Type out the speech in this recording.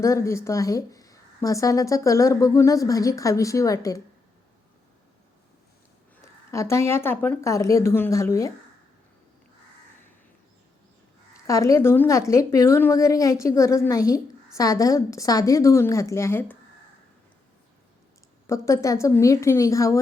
दिसतो आहे. मसाल्याचा कलर बघूनच भाजी खावीशी वाटेल. आता यात आपण कारले धुवून घालूया. कारले धुवून घातले, पिळून वगैरे घ्यायची गरज नाही, साधे धुवून घातले आहेत. फक्त त्याचं मीठ निघावं.